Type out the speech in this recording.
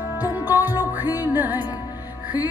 Cũng có lúc khi này khi.